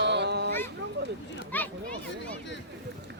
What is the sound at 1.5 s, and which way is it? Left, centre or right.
Speech, centre.